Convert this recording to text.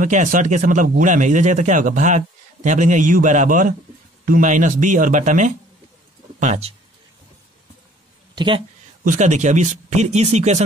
क्या है, short case मतलब गुणा में, इधर जाएगा तो क्या होगा भाग, तो यहाँ पर लिखेंगे u बराबर 2 माइनस b और बटा में 5, ठीक है। उसका देखिए अभी फिर इस इक्वेशन।